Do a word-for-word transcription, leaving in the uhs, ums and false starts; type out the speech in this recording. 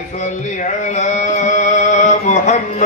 صل على محمد.